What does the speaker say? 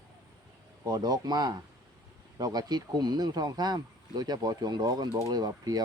พอดอกมา เราก็ฉีดคุม1 2 3โดยเฉพาะช่วงดอกกันบอกเลยว่าเพลีย